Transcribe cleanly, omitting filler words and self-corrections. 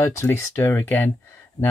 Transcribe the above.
Totally stir again. Now.